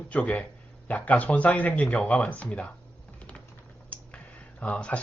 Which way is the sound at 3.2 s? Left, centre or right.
Left.